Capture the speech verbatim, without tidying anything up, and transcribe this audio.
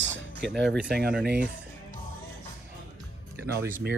Getting everything underneath, getting all these mirrors.